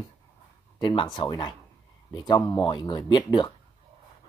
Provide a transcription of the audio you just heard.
trên mạng xã hội này để cho mọi người biết được.